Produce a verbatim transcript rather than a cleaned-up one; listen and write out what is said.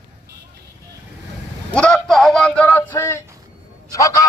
উদাত্ত আহ্বান জানাচ্ছি। সকাল।